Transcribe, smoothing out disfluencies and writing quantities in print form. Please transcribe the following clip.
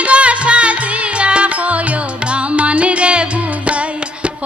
গো সাজিয়া, হইও দামান রে বুঝাইয়া।